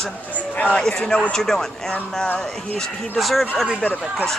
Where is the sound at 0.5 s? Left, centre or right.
Left; by 1.6 s centre.